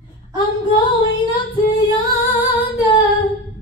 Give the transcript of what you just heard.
I'm going up to yonder.